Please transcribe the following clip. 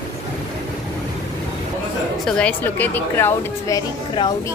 So guys, look at the crowd. It's very crowded.